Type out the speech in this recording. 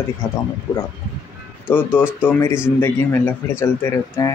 दिखाता हूँ मैं पूरा आपको। तो दोस्तों मेरी ज़िंदगी में लफड़े चलते रहते हैं।